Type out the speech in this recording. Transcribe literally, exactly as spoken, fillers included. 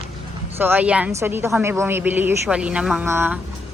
So, ayan. So, dito kami bumibili usually ng mga.